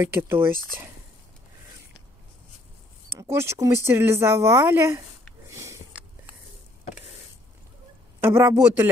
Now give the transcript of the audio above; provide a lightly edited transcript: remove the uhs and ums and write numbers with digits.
То есть кошечку мы стерилизовали, обработали.